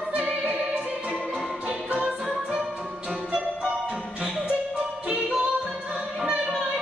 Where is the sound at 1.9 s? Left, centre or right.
Right.